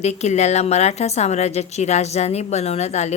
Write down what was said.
किल्ल्याला मराठा साम्राज्याची राजधानी बनवण्यात आले.